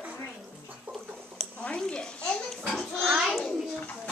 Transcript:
Orange. Orange. It looks orange.